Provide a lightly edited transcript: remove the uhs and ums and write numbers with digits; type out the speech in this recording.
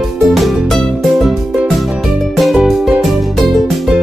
(no speech)